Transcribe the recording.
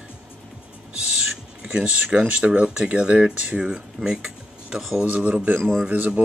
You can scrunch the rope together to make the holes a little bit more visible.